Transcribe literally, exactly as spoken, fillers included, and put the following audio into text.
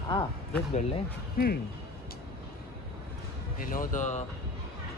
Ah, this building. Hmm. You know the.